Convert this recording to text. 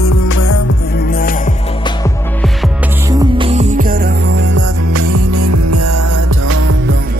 Even round when I. You and me got a whole lot of meaning, I don't know.